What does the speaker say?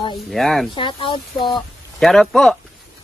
Yan. Shout out po. Shout out po.